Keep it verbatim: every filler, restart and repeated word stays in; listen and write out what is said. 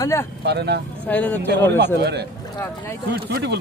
পারে না। চার হাজার টাকা বেচে। সুইট।